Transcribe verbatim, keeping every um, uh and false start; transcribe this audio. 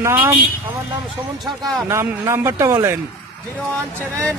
নাম? আমার নাম সুমন সরকার। নাম নাম্বারটা বলেন। Zero one seven.